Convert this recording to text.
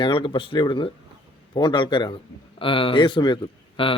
ഞങ്ങൾക്ക് ഫസ്റ്റിൽ ഇവിടുന്ന് പോകേണ്ട ആൾക്കാരാണ് ഏത് സമയത്തും.